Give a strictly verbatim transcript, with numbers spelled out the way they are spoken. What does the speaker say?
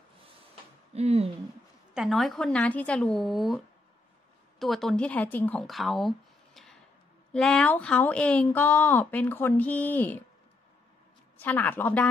อืม แต่น้อยคนนะที่จะรู้ตัวตนที่แท้จริงของเขา แล้วเขาเองก็เป็นคนที่ฉลาดรอบด้าน